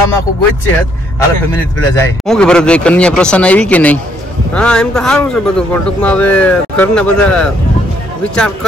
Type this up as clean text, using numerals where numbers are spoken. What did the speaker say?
આમ આખું ગોચ છે. હાલો ફેમિલી પેલા જાય. હું કે ભરતભાઈ, કન્યા પ્રસન્ન આવી કે નહીં? હા, એમ તો સારું છે બધું, પણ ટૂંકમાં હવે ઘરના બધા વિચાર.